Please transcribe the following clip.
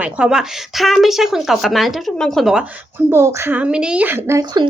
มายความว่าถ้าไม่ใช่คนเก่ากลับมาบางคนบอกว่าคุณโบคะไม่ได้อยากได้คน